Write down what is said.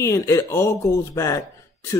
It all goes back to